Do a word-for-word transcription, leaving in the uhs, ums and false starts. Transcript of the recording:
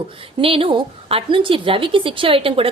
నేను అట్నుంచి రవికి శిక్ష వేయటం కూడా.